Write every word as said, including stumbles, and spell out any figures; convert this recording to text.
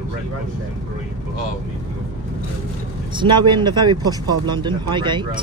So now we're in the very posh part of London, Highgate.